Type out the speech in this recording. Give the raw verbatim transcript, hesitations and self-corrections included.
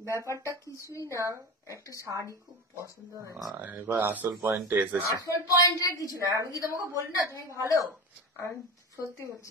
ব্যাপারটা কিছুই না, একটা শাড়ি খুব পছন্দ হয়েছে। এবার আসল পয়েন্টে এসেছে। আসল পয়েন্টের কিছু না, আমি কি তোমাকে বলি না তুমি ভালো? আমি সত্যি বলছি।